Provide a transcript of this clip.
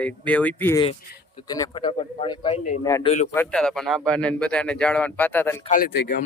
એક બે ઊભી છે, તો તેને ફટાફટ પાણી પાઈ લઈને આ ડોલું ભરતા હતા, પણ આ બાને બધાને જાળવાને પાતા હતા ને ખાલી થઈ ગયા.